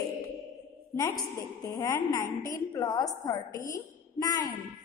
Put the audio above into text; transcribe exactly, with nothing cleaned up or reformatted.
Next देखते हैं nineteen plus thirty nine.